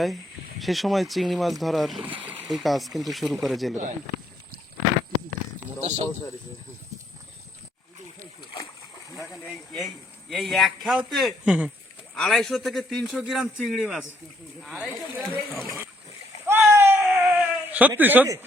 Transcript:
সে সময় চিংড়ি মাছ ধরার এই কাজ কিন্তু শুরু করে জেলেরা। দেখেন এই এক খাওতে 250 থেকে 300 গ্রাম চিংড়ি মাছ। সত্যি সত্যি।